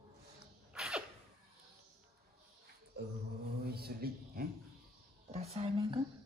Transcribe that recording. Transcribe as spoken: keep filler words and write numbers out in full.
អើយស៊ូលីហ៎ប្រាសាយមែនកូន។